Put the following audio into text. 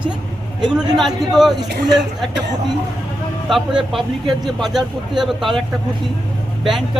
এগুলোর জন্য আজকে তো স্কুলের একটা ক্ষতি, তারপরে পাবলিকের যে বাজার করতে যাবে তার একটা ক্ষতি, ব্যাংক।